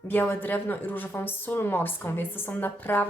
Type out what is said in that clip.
Białe drewno i różową sól morską, więc to są naprawdę